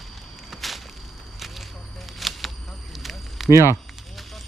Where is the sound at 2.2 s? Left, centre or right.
Centre.